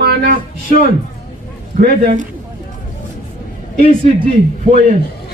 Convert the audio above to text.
Mwana Sean, grade ECD 4 years.